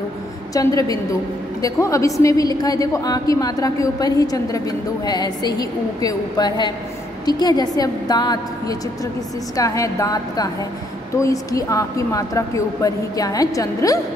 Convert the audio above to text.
चंद्रबिंदु। देखो अब इसमें भी लिखा है, देखो आ की मात्रा के ऊपर ही चंद्रबिंदु है, ऐसे ही ऊ के ऊपर है, ठीक है। जैसे अब दांत, ये चित्र किस चीज़ का है, दांत का है, तो इसकी आ की मात्रा के ऊपर ही क्या है, चंद्र।